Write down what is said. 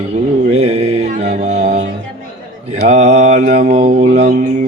ગુરુવે નમઃ. ધ્યાનમૂલમ.